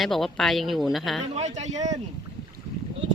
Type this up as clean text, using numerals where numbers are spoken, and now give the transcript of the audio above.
บอกว่าปลายังอยู่นะคะ เย็นไว้ใจเย็น